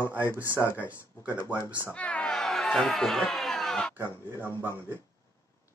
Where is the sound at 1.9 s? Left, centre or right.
Centre.